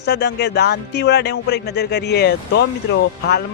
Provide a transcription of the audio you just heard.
વરસાદ અંગે દાંતીવાડા ડેમ ઉપર એક નજર કરીએ તો મિત્રો, હાલમાં.